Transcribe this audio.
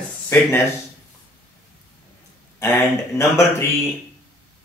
Fitness. And number 3,